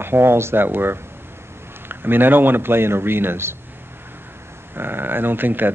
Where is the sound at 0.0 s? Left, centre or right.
Right.